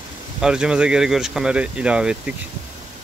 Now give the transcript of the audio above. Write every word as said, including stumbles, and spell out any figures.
Aracımıza geri görüş kamera ilave ettik.